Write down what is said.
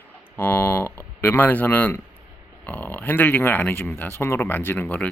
웬만해서는 핸들링을 안 해줍니다. 손으로 만지는 거를.